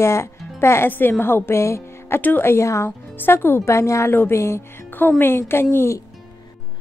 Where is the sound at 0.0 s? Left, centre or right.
Left.